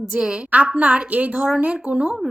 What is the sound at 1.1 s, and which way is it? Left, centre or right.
Speech, right.